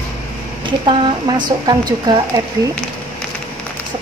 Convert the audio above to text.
Kita masukkan juga ebi.